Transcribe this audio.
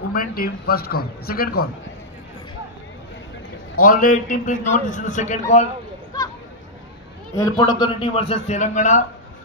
Women team first call, second call. All the eight team, please note this is the second call. Airport Authority versus Telangana.